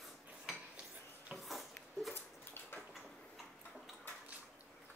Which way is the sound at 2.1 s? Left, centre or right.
Left.